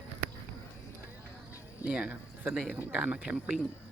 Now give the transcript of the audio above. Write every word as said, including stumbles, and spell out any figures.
เนี่ยครับเสน่ห์ของการมาแคมปิ้ง